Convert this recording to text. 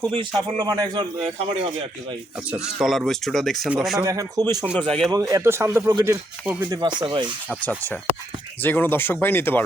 খুবই সাফল্যবান একজন খামারি হবে আর কি ভাই। আচ্ছা আচ্ছা, তলার বৈশিষ্ট্যটা দেখছেন দর্শক। তলাটা দেখেন, খুবই সুন্দর জায়গা এবং এত শান্ত প্রকৃতির বাচ্চা ভাই। আচ্ছা আচ্ছা, যে কোনো দর্শক ভাই নিতে পারবে।